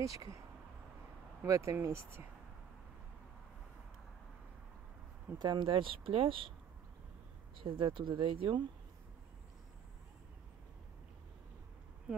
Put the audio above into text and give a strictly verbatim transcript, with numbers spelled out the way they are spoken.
Речка в этом месте. Там дальше пляж. Сейчас до туда дойдем.